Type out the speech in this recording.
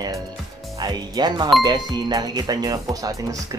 Ayan mga besi, nakikita nyo na po sa ating screen.